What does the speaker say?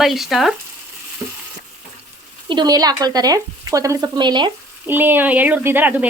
ಇಷ್ಟ. ಇದು ಮೇಲೆ ಹಾಕೊಳ್ತಾರೆ ಕೊತ್ತಂಬರಿ ಸೊಪ್ಪು ಮೇಲೆ. ಇಲ್ಲಿ ಎಳ್ಳು ಹುರಿದಿದ್ದಾರೆ, ಅದು ಮೇಲೆ.